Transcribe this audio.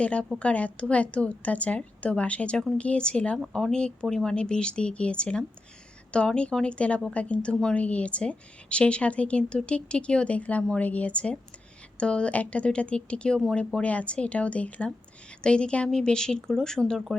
তেলাপোকার এত এত অত্যাচার। তো বাসায় যখন গিয়েছিলাম অনেক পরিমাণে বিষ দিয়ে গিয়েছিলাম, তো অনেক অনেক তেলাপোকা কিন্তু মরে গিয়েছে। সেই সাথে কিন্তু টিকটিকিও দেখলাম মরে গিয়েছে। তো একটা দুইটা টিকটিকিও মরে পড়ে আছে, এটাও দেখলাম। তো এদিকে আমি বেডশিটগুলো সুন্দর করে।